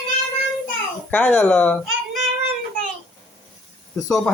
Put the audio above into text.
काय झालं? सोपा.